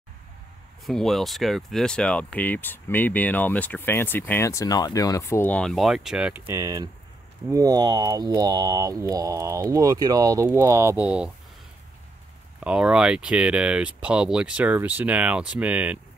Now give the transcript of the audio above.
Well, scope this out, peeps. Me being all Mr. Fancy Pants and not doing a full-on bike check, and wah, wah, wah, look at all the wobble. All right, kiddos, public service announcement.